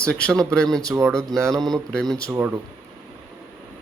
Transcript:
శిక్షను ప్రేమించువాడు జ్ఞానమును ప్రేమించువాడు.